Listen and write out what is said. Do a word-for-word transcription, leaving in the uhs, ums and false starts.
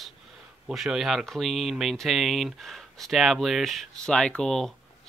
We'll show you how to clean, maintain, establish, cycle,